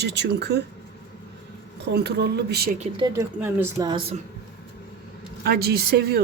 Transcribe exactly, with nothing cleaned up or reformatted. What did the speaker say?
Çünkü kontrollü bir şekilde dökmemiz lazım. Acıyı seviyor.